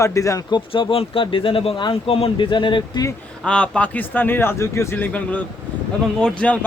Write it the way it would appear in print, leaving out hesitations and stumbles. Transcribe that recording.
Design, খুব চমৎকার design এবং আনকমন ডিজাইনের একটি পাকিস্তানি রাজকীয় সিলিং ফ্যানগুলো এবং অরিজিনাল।